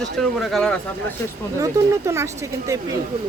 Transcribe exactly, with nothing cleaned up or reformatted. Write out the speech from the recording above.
পঞ্চাশটার উপরে কালার আছে, আপনার শেষ পর্যন্ত। নতুন নতুন আসছে কিন্তু এই প্রিন্টগুলো।